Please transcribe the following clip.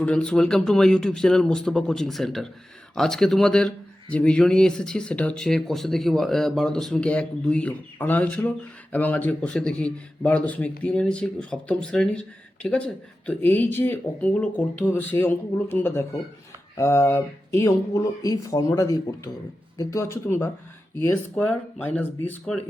Students, welcome to my YouTube channel Mostafa Coaching Center. আজকে তোমাদের যে ভিডিও নিয়ে এসেছি সেটা হচ্ছে কষে দেখি 12.12 আনা হয়েছিল এবং আজকে কষে দেখি 12.3 এনেছি সপ্তম শ্রেণীর, ঠিক আছে? তো এই যে অঙ্কগুলো করতে হবে সেই অঙ্কগুলো তোমরা দেখো, এই অঙ্কগুলো এই ফর্মুলা দিয়ে করতে হবে। দেখতে পাচ্ছ তোমরা, a square minus b square।